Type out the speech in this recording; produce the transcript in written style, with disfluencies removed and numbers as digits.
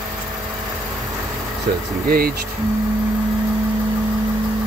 So it's engaged.